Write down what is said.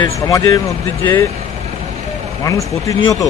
সমাজের মধ্যে যে মানুষ প্রতিনিয়ত।